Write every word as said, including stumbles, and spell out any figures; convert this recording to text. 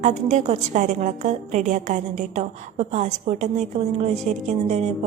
അതിന്റെ കുറച്ച് കാര്യങ്ങളൊക്കെ റെഡിയാക്കാനുണ്ട് കേട്ടോ. അപ്പോൾ പാസ്പോർട്ട് എന്നൊക്കെ നിങ്ങൾ വിചാരിക്കുന്നുണ്ടെങ്കിൽ.